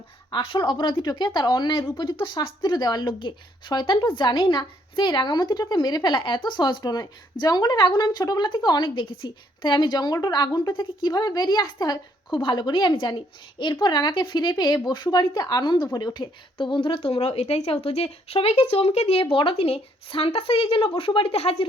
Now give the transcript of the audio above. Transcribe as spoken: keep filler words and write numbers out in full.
আসল অপরাধীটাকে তার অন্যায়ের উপযুক্ত শাস্তিটা দেওয়ার লোককে। শয়তানটা জানেই না যে এই রাঙামতিটাকে মেরে ফেলা এত সহজটা নয়। জঙ্গলের আগুন আমি ছোটোবেলা থেকে অনেক দেখেছি, তাই আমি জঙ্গলটার আগুনটা থেকে কিভাবে বেরিয়ে আসতে হয় খুব ভালো করেই আমি জানি। এরপর রাঙাকে ফিরে পেয়ে বসু বাড়িতে আনন্দ ভরে ওঠে। তো বন্ধুরা, তোমরাও এটাই চাও তো যে সবাইকে চমকে দিয়ে বড়দিনে সান্তা সেজে যেন বসু বাড়িতে হাজির।